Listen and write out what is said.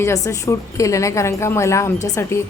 जास्त शूट केलं नाही, कारण का मला आमच्यासाठी.